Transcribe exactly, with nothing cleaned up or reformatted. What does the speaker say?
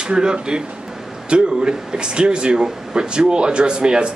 Screwed up, dude. Dude, excuse you, but you will address me as